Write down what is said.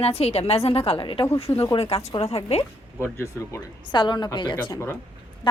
আছে এটা magenta colour, এটা খুব সুন্দর করে কাজ করা থাকবে। গর্জিয়াসের উপরে সালোয়ারটা পেয়ে যাচ্ছেন। হাতের কাজ করা।